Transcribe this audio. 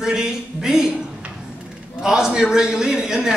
Pretty bee. Osmia regulina in that.